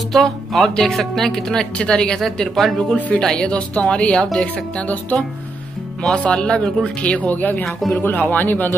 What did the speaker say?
दोस्तों आप देख सकते हैं कितना अच्छे तरीके से तिरपाल बिल्कुल फिट आई है दोस्तों हमारी। आप देख सकते हैं दोस्तों माशाअल्लाह बिल्कुल ठीक हो गया। अब यहाँ को बिल्कुल हवा नहीं बंद।